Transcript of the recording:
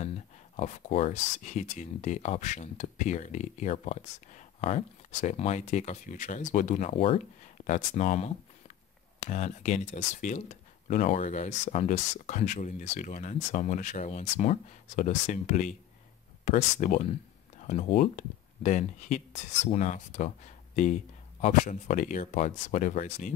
And of course hitting the option to pair the AirPods. All right, so it might take a few tries, but do not worry, that's normal. And again, it has failed. Do not worry guys, I'm just controlling this with one hand, so I'm going to try once more. So just simply press the button and hold, then hit soon after the option for the AirPods, whatever its name.